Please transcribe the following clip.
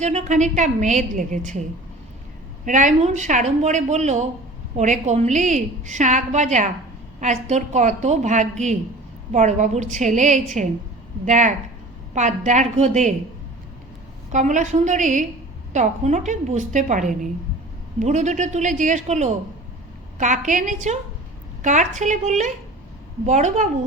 জন্য খানিকটা মেদ লেগেছে। রায়মোহন সাড়ম্বরে বলল, ওরে কমলি, শাঁখ বাজা, আজ তোর কত ভাগ্যি, বড়বাবুর ছেলে এইছেন, দেখ পাদ্যার্ঘ দে। কমলা সুন্দরী তখনও ঠিক বুঝতে পারেনি। ভুরু দুটো তুলে জিজ্ঞেস করলো, কাকে এনেছ? কার ছেলে বললে? বড়বাবু।